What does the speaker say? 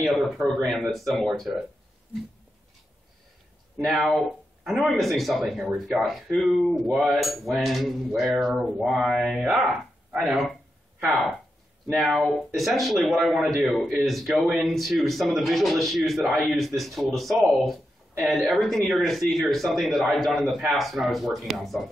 Other program that's similar to it. Now, I know I'm missing something here. We've got who, what, when, where, why. Ah, I know. How. Now, essentially what I want to do is go into some of the visual issues that I use this tool to solve, and everything you're going to see here is something that I've done in the past when I was working on something.